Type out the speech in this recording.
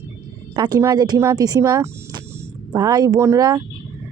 কাকিমা, জেঠিমা, পিসিমা, ভাই বোনরা।